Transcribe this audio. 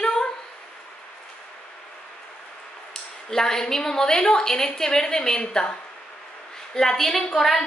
El mismo modelo en este verde menta. La tiene en coral.